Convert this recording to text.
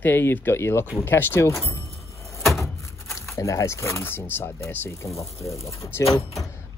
There you've got your lockable cash till, and that has keys inside there, so you can lock the till.